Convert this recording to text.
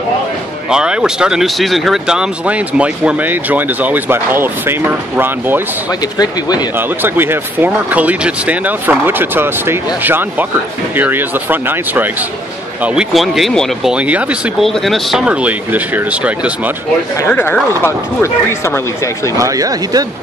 All right, we're starting a new season here at Dom's Lanes. Mike Werme, joined as always by Hall of Famer Ron Boyce. Mike, it's great to be with you. Looks like we have former collegiate standout from Wichita State, John Buckert. Here he is, the front nine strikes. Week one, game one of bowling. He obviously bowled in a summer league this year to strike this much. I heard it was about 2 or 3 summer leagues, actually. Mike. Yeah, he did.